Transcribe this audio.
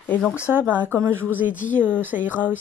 Et donc ça, bah, comme je vous ai dit, ça ira aussi.